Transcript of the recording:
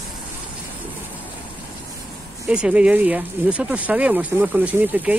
Es el mediodía y nosotros sabemos, tenemos conocimiento que hay.